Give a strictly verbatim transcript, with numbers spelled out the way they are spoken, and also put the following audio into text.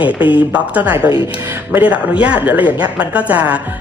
ไปบล็อกเจ้านายโดยไม่ได้รับอนุญาตหรืออะไรอย่างเงี้ยมันก็จะ